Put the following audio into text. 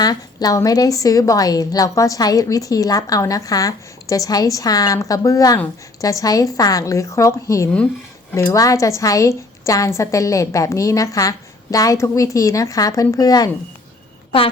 เราไม่ได้ซื้อบ่อย เราก็ใช้วิธีรับเอานะคะ จะใช้ชามกระเบื้อง จะใช้สากหรือครกหิน หรือว่าจะใช้จานสเตนเลสแบบนี้นะคะ ได้ทุกวิธีนะคะเพื่อนๆ ฝาก